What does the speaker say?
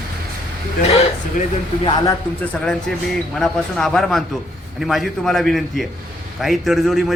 तर सगळेजण तुम्ही आलात, तुमचं सगळ्यांचे मी मनापासून आभार मानतो आणि माझी तुम्हाला विनंती आहे, काही तडजोडीमध्ये.